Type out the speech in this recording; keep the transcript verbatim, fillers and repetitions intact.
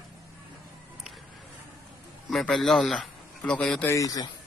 Me perdona por lo que yo te hice.